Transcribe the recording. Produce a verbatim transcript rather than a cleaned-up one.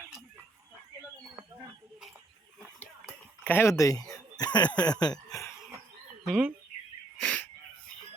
काय होतंय? हम्म?